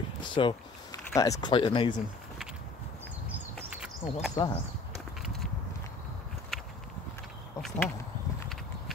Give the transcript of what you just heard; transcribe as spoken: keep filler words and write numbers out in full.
So that is quite amazing. Oh, what's that? What's that?